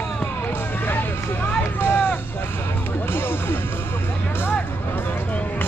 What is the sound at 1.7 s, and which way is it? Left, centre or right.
Music, left.